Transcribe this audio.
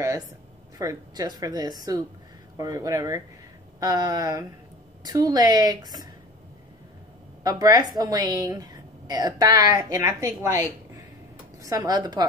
Breast for just for this soup or whatever. 2 legs, a breast, a wing, a thigh, and I think like some other part.